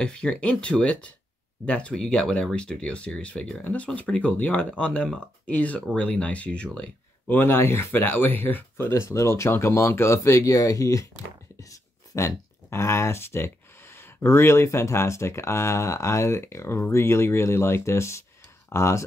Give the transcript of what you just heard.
If you're into it, that's what you get with every Studio Series figure. And this one's pretty cool. The art on them is really nice usually. But we're not here for that. We're here for this little Chunka Munka figure. He is fantastic. Really fantastic. I really, really like this.